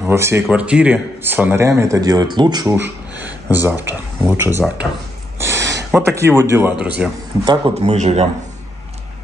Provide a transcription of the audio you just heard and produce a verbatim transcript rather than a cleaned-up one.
Во всей квартире с фонарями это делать лучше уж завтра. Лучше завтра. Вот такие вот дела, друзья. Вот так вот мы живем.